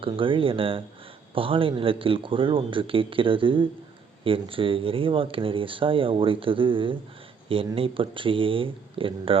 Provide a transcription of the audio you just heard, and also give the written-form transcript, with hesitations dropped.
என பாலை நிலத்தில் குரல் ஒன்று கேட்கிறது என்று இறைவாக்கினர் எசாயா உரைத்தது என்னை பற்றியே என்றார்.